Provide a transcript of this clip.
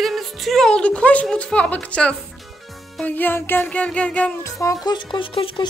Elimiz tüy oldu. Koş mutfağa bakacağız. Ay gel gel gel gel gel mutfağa koş koş koş koş.